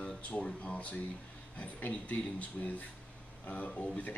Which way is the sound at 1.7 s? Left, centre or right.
Left.